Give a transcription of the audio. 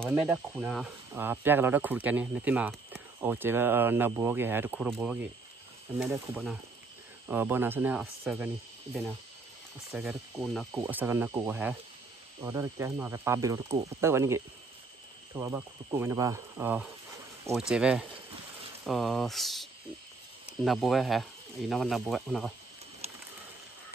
Mẹ đã khu na pia cái đó đã khu cái này mẹ tí mà ô chế là na bùa cái hè khu bùa cái mẹ đã khu bò na bò na sẽ na asa cái này bên na asa cái ku na ku asa cái na ku hè ở đó cái mà cái ba bị nó ku tơ vậy này thua ba khu ku mẹ ba ô chế về na bùa hè ý nó na bùa nó.